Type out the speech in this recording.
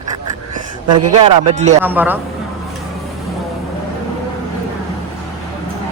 നിനക്ക് കേറാൻ പറ്റില്ല. പറ.